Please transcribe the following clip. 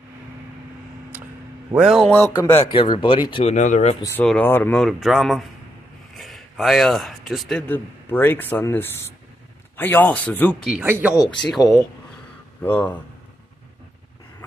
Well, welcome back, everybody, to another episode of Automotive Drama. I just did the brakes on this Hi-y'all Suzuki, hi-y'all Siho.